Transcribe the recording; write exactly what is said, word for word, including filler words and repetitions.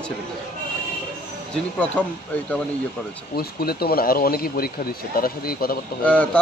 ছেলেটা যিনি প্রথম এটা মানে ইয়ে করেছে। ওই স্কুলে তো মানে আরো অনেকেই পরীক্ষা দিচ্ছে, তার সাথে কি কথাবার্তা হয়েছে?